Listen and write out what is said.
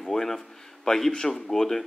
Воинов, погибших в годы.